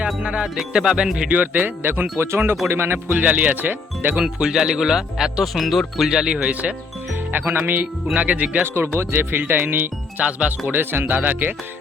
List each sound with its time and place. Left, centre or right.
0.2 s speech: right
1.3 s speech: right
2.1 s speech: right
4.4 s speech: centre
6.3 s speech: right
7.1 s speech: right
8.1 s speech: right
8.6 s speech: right